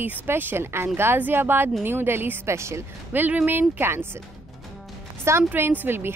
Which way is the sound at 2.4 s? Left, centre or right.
Right.